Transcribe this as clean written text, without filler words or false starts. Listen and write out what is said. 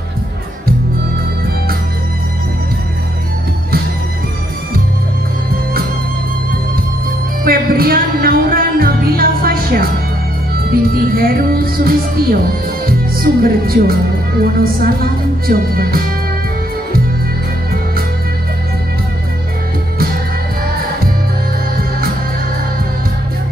Febrian Naura Nabila Fasya binti Heru Sulistyo, Sumberjo, Wonosalam, Jombang.